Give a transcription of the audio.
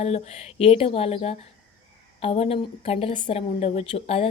ఏటవాలుగా అవనం కండరస్తరం ఉండవచ్చు.